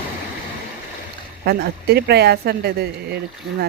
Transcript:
അപ്പം ഒത്തിരി പ്രയാസമുണ്ട് ഇത്.